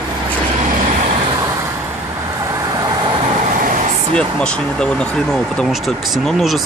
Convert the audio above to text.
Свет в машине довольно хреновый, потому что ксенон уже.